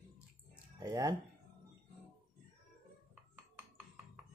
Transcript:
Ayan.